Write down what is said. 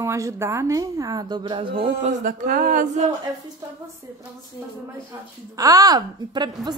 Vão ajudar, né, a dobrar as roupas da casa. Não, eu fiz pra você fazer mais rápido. Ah,